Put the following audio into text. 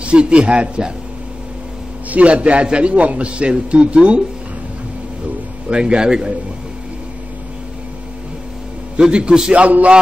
Siti Hajar. Siti Hajar iku wong Mesir, dudu lho, gawe kaya ngono. Jadi Gusti Allah.